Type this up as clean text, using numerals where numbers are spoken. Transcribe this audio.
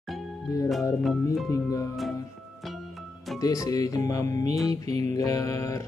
Where are mummy finger? This is mummy finger.